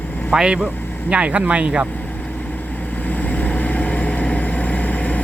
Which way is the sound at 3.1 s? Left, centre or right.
Left.